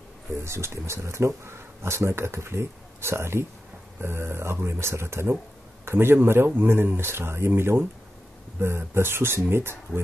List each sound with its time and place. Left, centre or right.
0.4 s speech: right